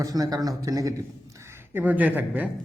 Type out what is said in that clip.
ঘর্ষণের কারণে হচ্ছে নেগেটিভ। এভাবে যেয়ে থাকবে।